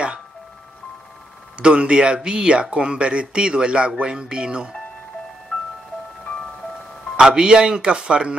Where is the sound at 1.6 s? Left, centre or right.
Right.